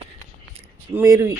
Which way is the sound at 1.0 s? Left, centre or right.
Centre.